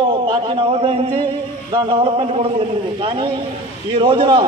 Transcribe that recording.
పార్టీని అవతరించి దాని డెవలప్మెంట్ కూడా జరిగింది. కానీ ఈ రోజున